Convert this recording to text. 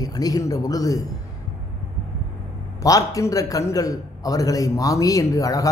அணிகின்ற பொழுது பார்க்கின்ற கண்கள் அவர்களை மாமி என்று அழகாக.